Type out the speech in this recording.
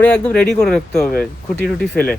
একদম রেডি করে রাখতে হবে খুঁটি টুটি ফেলে।